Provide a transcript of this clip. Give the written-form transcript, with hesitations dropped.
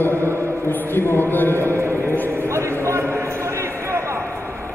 Устимова Дарья.